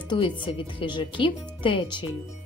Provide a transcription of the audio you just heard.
Рятується від хижаків втечею.